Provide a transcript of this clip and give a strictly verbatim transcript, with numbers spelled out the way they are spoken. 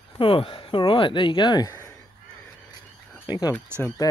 Oh, all right, there you go. I think I've uh,